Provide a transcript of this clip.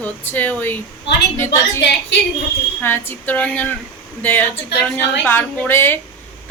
হচ্ছে ওই নেতাজি, হ্যাঁ, চিত্তরঞ্জন পার করে।